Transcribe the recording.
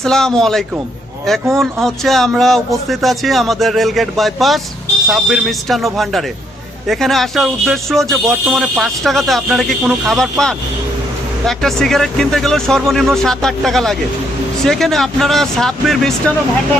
আসসালামু আলাইকুম। এখন হচ্ছে আমরা উপস্থিত আছি আমাদের rail gate bypass Sabbir মিষ্টান্ন ভান্ডারে। এখানে আসার উদ্দেশ্য যে বর্তমানে 5 টাকাতে আপনারা কি কোনো খাবার পান? একটা সিগারেট কিনতে গেলেও সর্বনিম্ন 7-8 টাকা লাগে। সেখানে আপনারা সাব্বির মিষ্টান্ন ভান্ডার।